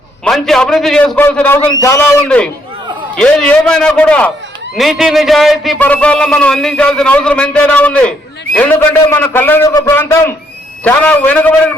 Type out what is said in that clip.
మంచి అభివృద్ధి చేసుకోవాల్సిన అవసరం చాలా ఉంది. ఏది ఏమైనా కూడా నీతి నిజాయితీ పరిపాలన మనం అందించాల్సిన అవసరం ఎంతైనా ఉంది. ఎందుకంటే మన కళ్యాణదుర్గ ప్రాంతం చాలా వెనుకబడిన.